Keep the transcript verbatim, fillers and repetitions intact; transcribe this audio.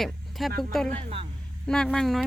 แทบทุกต้น มากมั่งน้อย